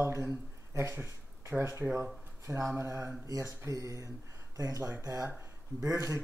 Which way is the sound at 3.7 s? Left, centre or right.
Right.